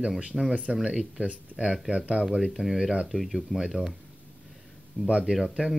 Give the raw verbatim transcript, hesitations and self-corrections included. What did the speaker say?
De most nem veszem le, itt ezt el kell távolítani, hogy rá tudjuk majd a bodyra tenni.